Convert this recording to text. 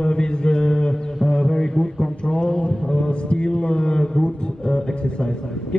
With very good control, still good exercise.